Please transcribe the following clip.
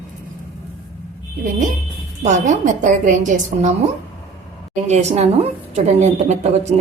ఇవన్నీ బాగా మెత్తగా గ్రైండ్ చేసుకున్నాము. గ్రైండ్ చేసినాను చూడండి ఎంత మెత్తగా వచ్చింది.